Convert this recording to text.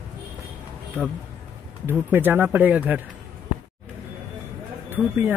तो अब धूप में जाना पड़ेगा घर। धूप यहाँ।